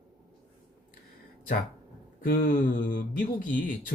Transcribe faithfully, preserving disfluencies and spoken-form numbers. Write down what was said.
자, 그 미국이.